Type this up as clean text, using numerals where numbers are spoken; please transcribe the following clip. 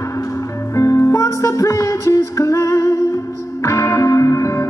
Once the bridges collapse.